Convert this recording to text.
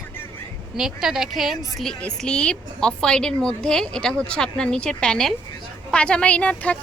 নেকটা দেখেন, sleeve of হোয়াইটের মধ্যে। এটা হচ্ছে আপনার নিচের প্যানেল, পাজামা ইনার থাকছে।